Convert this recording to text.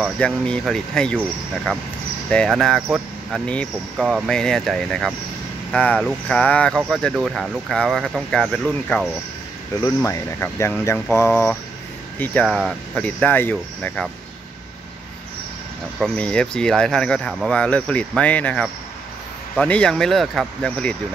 ยังมีผลิตให้อยู่นะครับ แต่อนาคตอันนี้ผมก็ไม่แน่ใจนะครับ ถ้าลูกค้าเขาก็จะดูฐานลูกค้าว่าเขาต้องการเป็นรุ่นเก่าหรือรุ่นใหม่นะครับ ยังพอที่จะผลิตได้อยู่นะครับ ก็มี FC หลายท่านก็ถามมาว่าเลิกผลิตไหมนะครับ ตอนนี้ยังไม่เลิกครับยังผลิตอยู่